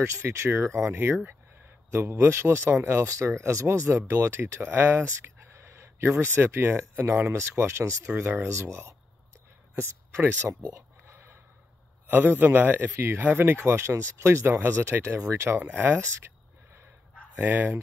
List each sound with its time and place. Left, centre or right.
0.0 s speech: right
0.9 s speech: right
12.1 s speech: right
15.5 s speech: right
17.4 s speech: right